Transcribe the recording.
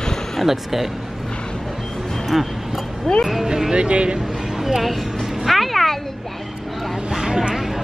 That looks good. You good, Jaden? Yes. I like that.